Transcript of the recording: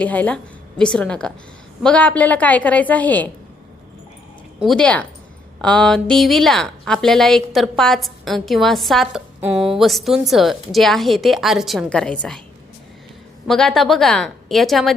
लिहायला विसरू नका. बघा, आपल्याला काय करायचं आहे, उद्या देवीला आपल्याला एकतर 5 किंवा 7 वस्तूंचं जे आहे ते अर्चन करायचं आहे. मग आता बघा, याच्यामध्ये.